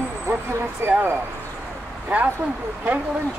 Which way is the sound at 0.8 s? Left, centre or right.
Right.